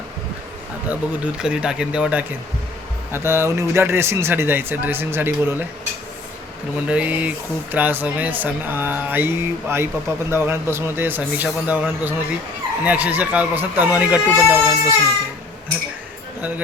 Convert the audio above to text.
आता बघू दूध कधी टाकेन तेव्हा टाकेन. आता आणि उद्या ड्रेसिंगसाठी जायचं, ड्रेसिंगसाठी बोलवलं आहे. तर मंडळी, खूप त्रास आहे. आई आई पप्पा पण दवाखान्यात बसून होते, समीक्षा पण दवाखान्यात बसून होती आणि अक्षरशः कालपासून तनू आणि गट्टू पण दवाखान्यात बसून होते. तर.